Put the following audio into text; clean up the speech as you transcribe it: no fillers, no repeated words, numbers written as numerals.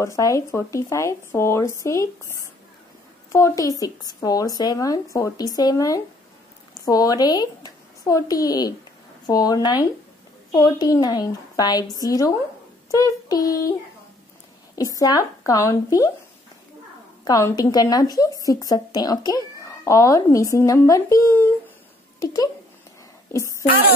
5 45, 4 6 46, 4 7 47, 4 8 48, 4 9 49, 5 0 50। इससे आप काउंटिंग करना भी सीख सकते हैं। ओके, और मिसिंग नंबर भी, ठीक है। इससे।